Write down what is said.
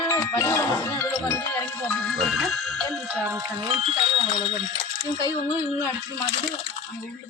வழி விட மாட்டேங்க, நடுவில் உட்காந்துட்டு இறங்கி போ அப்படின்னு சொல்லிட்டு எழுந்திரிக்க ஆரம்பிச்சிட்டாங்க. எழுந்திரிச்சு கை வாங்குற அளவுக்கு வந்துச்சு. இவங்க கை வாங்க, இவங்களும் அடிச்சுட்டு மாட்டிட்டு அங்கே உள்ள.